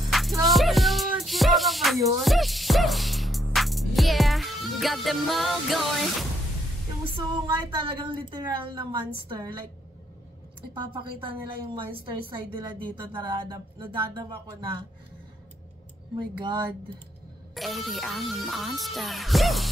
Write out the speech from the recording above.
Grabe yun! Sino ba yun? Yeah, got them all going. Yung sungay talagang literal na monster. Like, ipapakita nila yung monster side nila dito. Nadadama ko na. Oh my God. Baby, I'm a monster.